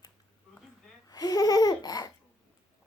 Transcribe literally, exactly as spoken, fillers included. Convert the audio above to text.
Ödül de oldu.